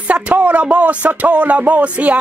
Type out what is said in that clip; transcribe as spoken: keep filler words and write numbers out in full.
Satola bo sotola bo.